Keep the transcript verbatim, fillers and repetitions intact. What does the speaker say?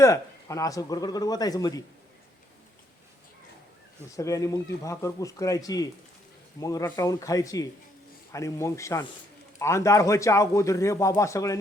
आणि असं गडगड गड वतायचं मधी सगळ्यांनी. मग ती भाकर कुस करायची, मग रटावून खायची आणि मग शांत. अंधार व्हायच्या अगोदर रे बाबा सगळ्यांनी.